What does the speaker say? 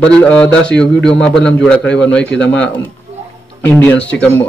بل داسې یو ویډیو ما بل هم جوړه کړې وه، نو کې زما انډینز چې کوم.